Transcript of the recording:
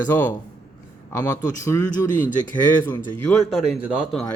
그래서 아마 또 줄줄이 이제 계속 이제 6월 달에 이제 나왔던.